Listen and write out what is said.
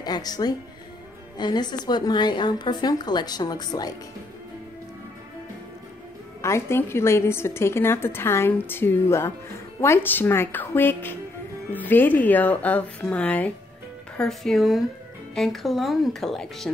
Actually. And this is what my perfume collection looks like. I thank you ladies for taking out the time to watch my quick video of my perfume and cologne collection.